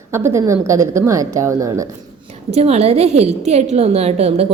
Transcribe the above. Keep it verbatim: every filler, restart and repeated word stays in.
അപ്പോൾ തന്നെ നമുക്കതെടുത്ത് മാറ്റാവുന്നതാണ്. എന്നുവെച്ചാൽ വളരെ ഹെൽത്തി ആയിട്ടുള്ള ഒന്നാട്ടോ നമ്മുടെ.